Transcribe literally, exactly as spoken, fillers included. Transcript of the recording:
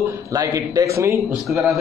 Like it takes me, उसकी तरह से।